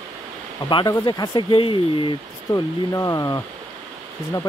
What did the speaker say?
बाटोको चाहिँ खासै केही त्यस्तो लिन खिच्न।